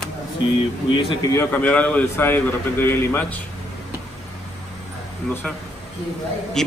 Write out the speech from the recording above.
Si hubiese querido cambiar algo del side, de repente Evenly Match. No sé. Y